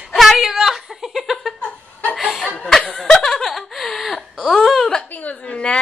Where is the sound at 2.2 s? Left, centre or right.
Centre.